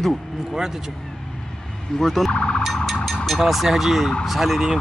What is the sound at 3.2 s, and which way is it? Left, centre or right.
A man's voice, centre.